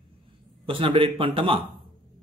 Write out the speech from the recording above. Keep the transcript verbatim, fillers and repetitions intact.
Question அப்படியே read பண்ணிட்டோமா?